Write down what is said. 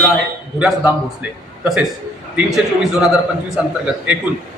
आहे धुऱ्या सुदाम भोसले. तसेच 324/2025 अंतर्गत एकूण.